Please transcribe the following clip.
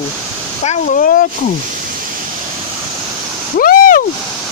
Tá louco!